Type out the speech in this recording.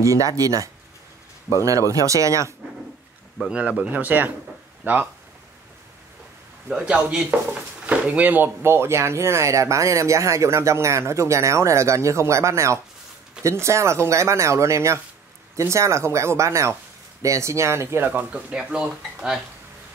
Zin đát zin này. Bựng này là bựng heo xe nha. Bựng này là bựng heo xe. Đó. Lưỡi trâu zin. Thì nguyên một bộ dàn như thế này Đạt bán cho anh em giá 2.500.000. Nói chung dàn áo này là gần như không gãy bát nào. Chính xác là không gãy bát nào luôn em nha. Chính xác là không gãy một bát nào. Đèn xi nhan này kia là còn cực đẹp luôn. Đây.